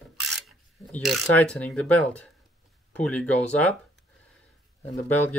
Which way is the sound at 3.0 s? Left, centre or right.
Centre.